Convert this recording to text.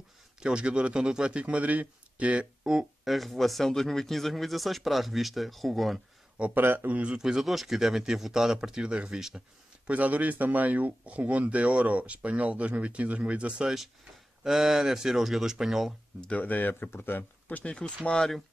que é o jogador então do Atlético Madrid, que é a revelação 2015-2016 para a revista Jugón, ou para os utilizadores que devem ter votado a partir da revista. Depois Aduriz também o Jugón de Oro espanhol 2015-2016. Deve ser o jogador espanhol da época, portanto. Depois tem aqui o sumário.